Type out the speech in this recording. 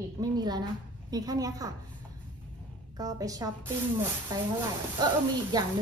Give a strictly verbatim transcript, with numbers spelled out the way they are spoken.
อีกไม่มีแล้วนะ มีแค่นี้ค่ะ ก็ไปช้อปปิ้งหมดไปเท่าไหร่ เออเออมีอีกอย่างหนึ่ง